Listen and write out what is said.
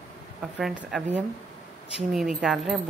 और फ्रेंड्स अभी हम चीनी निकाल रहे हैं।